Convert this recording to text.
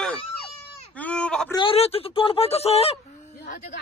बापरे, अरे तुझं तोंड पाय कसं?